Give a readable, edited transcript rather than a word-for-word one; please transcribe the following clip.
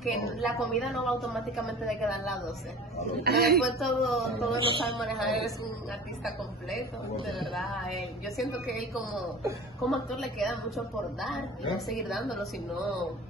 Que la comida no va automáticamente de quedar las 12. Pero después todo lo sabe manejar, él es un artista completo, de verdad. Yo siento que él como actor le queda mucho por dar y va a seguir dándolo, si no.